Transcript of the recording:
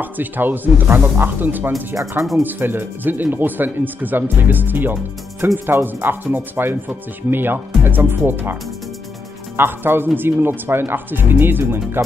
80.328 Erkrankungsfälle sind in Russland insgesamt registriert, 5.842 mehr als am Vortag. 8.782 Genesungen gab